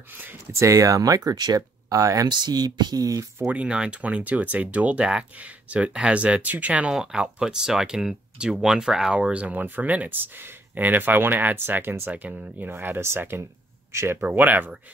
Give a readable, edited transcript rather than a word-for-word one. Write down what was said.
It's a microchip MCP4922. It's a dual DAC, so it has a two-channel output, so I can do one for hours and one for minutes. And if I want to add seconds, I can, you know, add a second chip or whatever.